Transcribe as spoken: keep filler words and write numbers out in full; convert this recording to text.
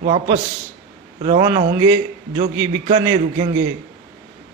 वापस रवाना होंगे, जो कि बीकानेर रुकेंगे।